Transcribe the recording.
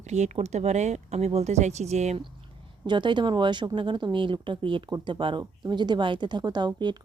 Create করতে পারে। আমি বলতে চাইছি যে যতই তোমার বয়স হোক না কেন, তুমি এই লুকটা ক্রিয়েট করতে পারো। তুমি যদি বাড়িতে থাকো তাও ক্রিয়েট।